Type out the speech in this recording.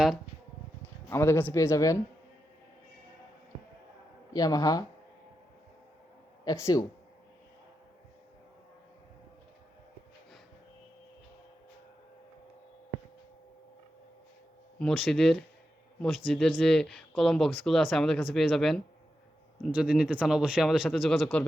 আমাদের কাছে পেয়ে যাবেন। Yamaha Axio. মসজিদের যে কলম বক্সগুলো আছে আমাদের কাছে পেয়ে যাবেন। যদি নিতে চান অবশ্যই আমাদের সাথে যোগাযোগ করবেন।